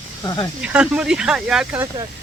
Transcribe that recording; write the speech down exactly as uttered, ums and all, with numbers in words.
Yağmur yağıyor arkadaşlar.